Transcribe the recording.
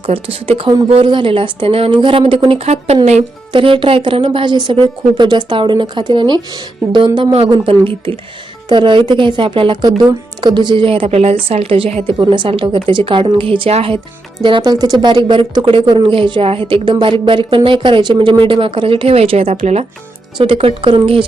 करतो. सो ते खाऊन बोर झालेलं असते ना आणि घरामध्ये कोणी खात पण नाही. तर हे ट्राय करा ना, भाजी सगळे खूपच जास्त आवडीनं खातील आणि दोनदा मागून पण घेतील. तर इथे घ्यायचं आहे आपल्याला कद्दू. कद्दूचे जे आहेत आपल्याला साल्ट जे आहे ते पूर्ण साल्ट वगैरे त्याचे काढून घ्यायचे आहेत. ज्यांना आपल्याला त्याचे बारीक बारीक तुकडे करून घ्यायचे आहेत. एकदम बारीक बारीक पण नाही करायचे, म्हणजे मीडियम आकाराचे ठेवायचे आहेत आपल्याला. सो ते कट करून घ्यायचे.